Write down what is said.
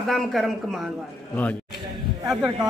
دم کرم کمان والیا۔ واہ جی۔ ایدھر۔